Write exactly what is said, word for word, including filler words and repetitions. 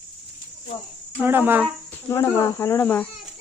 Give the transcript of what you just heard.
ನೋಡಮ್ಮ, ನೋಡಮ್ಮ, ನೋಡಮ್ಮ.